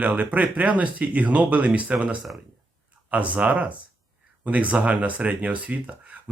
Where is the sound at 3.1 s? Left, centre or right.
Right.